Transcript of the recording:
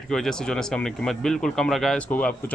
की वजह से जो है इसका हमने कीमत बिल्कुल कम रखा है। इसको आपको।